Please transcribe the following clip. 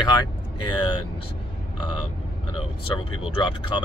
Hi, and I know several people dropped comments.